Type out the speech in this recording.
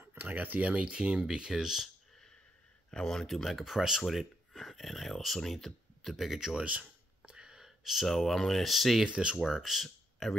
I got the M18 because I want to do MegaPress with it, and I also need the bigger jaws. So I'm going to see if this works.